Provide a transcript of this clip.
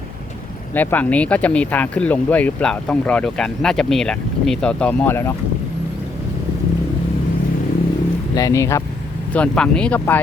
และฝั่งนี้ก็จะมีทางขึ้นลงด้วยหรือเปล่าต้องรอดูกัน น่าจะมีแหละ มีต่อตอหม้อแล้วเนาะ และนี่ครับ ส่วนฝั่งนี้ก็ไป